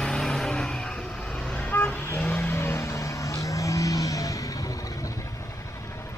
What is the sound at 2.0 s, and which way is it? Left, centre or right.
Vehicle, left.